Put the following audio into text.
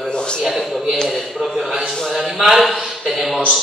Biología que proviene del propio organismo del animal, tenemos